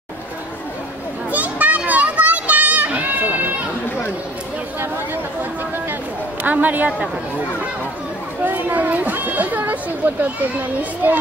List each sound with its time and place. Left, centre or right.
1.3 s children playing: right
6.4 s speech: right
8.5 s a sound: right
10.8 s speech: right